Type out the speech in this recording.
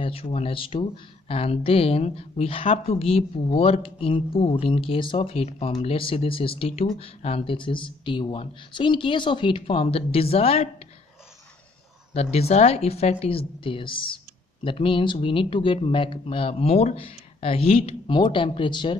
H1, H2, and then we have to give work input in case of heat pump. Let's say this is T2 and this is T1. So in case of heat pump, the desired effect is this. That means we need to get more heat, more temperature.